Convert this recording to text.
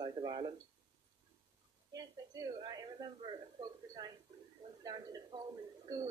South of Ireland? Yes, I do. I remember a quote that I once learned in a poem in school.